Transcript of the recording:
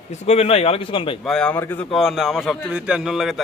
কিছু কইবেন ভাই? ভালো কিছু কোন ভাই? ভাই আমার কিছু কর না, আমার সবচেয়ে বেশি টেনশন লাগে।